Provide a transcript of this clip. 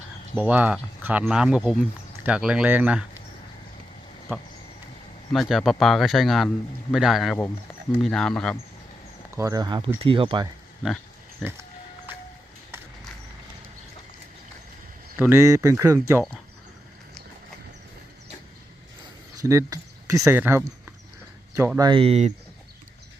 บอกว่าขาดน้ำกับผมจากแรงๆนะ น่าจะประปาก็ใช้งานไม่ได้นะครับผมไม่มีน้ำนะครับ ก็เดี๋ยวหาพื้นที่เข้าไปนะนี่ ตัวนี้เป็นเครื่องเจาะ ชนิดพิเศษนะครับ เจาะได้